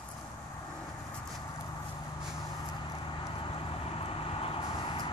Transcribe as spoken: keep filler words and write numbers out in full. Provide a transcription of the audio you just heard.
(no speech)